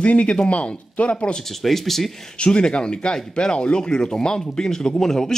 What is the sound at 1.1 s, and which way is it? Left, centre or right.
Speech, left.